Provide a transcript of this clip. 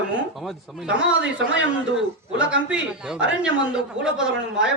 సమాధి సమయమందు పులకంపి అరణ్యమందు పూల పొదలను మాయ.